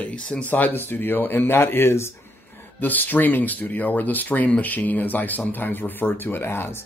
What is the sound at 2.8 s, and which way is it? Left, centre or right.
Speech, left.